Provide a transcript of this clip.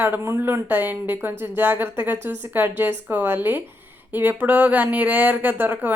ఆడ ముండ్లు ఉంటాయండి, కొంచెం జాగ్రత్తగా చూసి కట్ చేసుకోవాలి. ఇవి ఎప్పుడో కానీ రేర్గా దొరకవు.